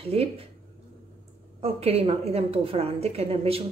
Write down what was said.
حليب او كريمة إذا متوفرة عندك، أنا ماشي.